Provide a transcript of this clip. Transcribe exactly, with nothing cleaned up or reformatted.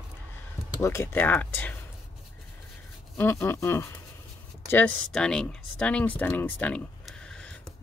Look at that. Mm-mm-mm. Just stunning, stunning, stunning, stunning.